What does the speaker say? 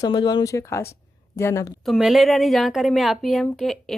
સમજવાનું છે, ખાસ ધ્યાન આપજો. તો મેલેરિયાની જાણકારી મેં આપી એમ કે.